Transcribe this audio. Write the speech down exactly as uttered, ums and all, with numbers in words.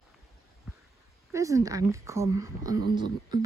Wir sind angekommen an unserem